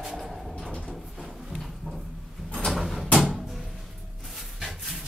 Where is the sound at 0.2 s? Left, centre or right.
Centre.